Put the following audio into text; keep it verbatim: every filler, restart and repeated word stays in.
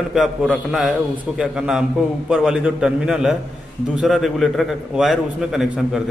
पे आपको रखना है, उसको क्या करना है, हमको ऊपर वाली जो टर्मिनल है दूसरा रेगुलेटर का वायर उसमें कनेक्शन कर देना।